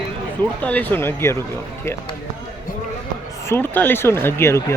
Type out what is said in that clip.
4711 રૂપિયા થયા. 4711 રૂપિયા.